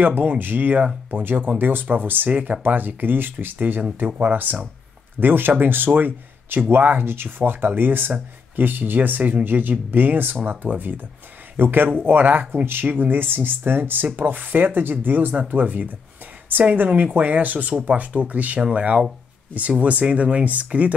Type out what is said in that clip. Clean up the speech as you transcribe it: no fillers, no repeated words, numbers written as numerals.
Bom dia, bom dia com Deus para você, que a paz de Cristo esteja no teu coração. Deus te abençoe, te guarde, te fortaleça, que este dia seja um dia de bênção na tua vida. Eu quero orar contigo nesse instante, ser profeta de Deus na tua vida. Se ainda não me conhece, eu sou o pastor Cristiano Leal, e se você ainda não é inscrito